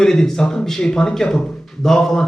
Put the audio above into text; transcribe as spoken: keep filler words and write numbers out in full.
Söyledi. Sakın bir şey panik yapıp dağa falan.